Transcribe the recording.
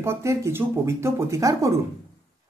পত্রের কিছু পবিত্র প্রতিকার করুন।